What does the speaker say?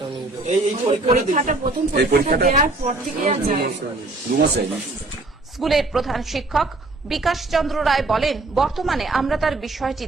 এই পরীক্ষাটা প্রথম পরীক্ষাটা দেওয়ার পর থেকে আর যায়নি। 2 মাস যায়নি। স্কুলের প্রধান শিক্ষক বিকাশ চন্দ্র রায় বলেন, বর্তমানে আমরা তার বিষয়টি